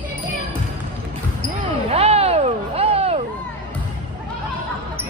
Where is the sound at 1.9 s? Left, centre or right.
Right.